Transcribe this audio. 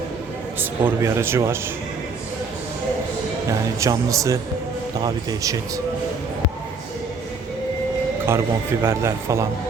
Spor bir aracı var. Yani canlısı daha bir dehşet. Karbon fiberler falan.